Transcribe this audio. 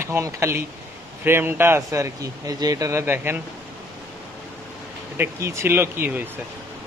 এখন খালি ফ্রেমটা আছে আর কি। এই যে এটারে দেখেন, এটা কি ছিল কি হয়েছে।